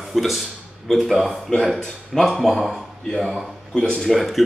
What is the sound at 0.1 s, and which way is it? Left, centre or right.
A man's voice, centre.